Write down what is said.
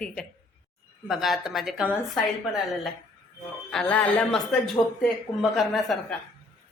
ठीक आहे. बघा, आता माझ्या कमाल साईल पण आलेला आहे. आला आला, मस्त झोपते कुंभकर्णासारखा.